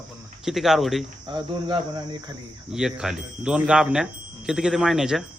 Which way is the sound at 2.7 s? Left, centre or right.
Centre.